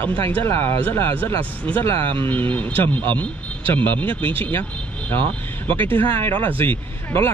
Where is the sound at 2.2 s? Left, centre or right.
Left.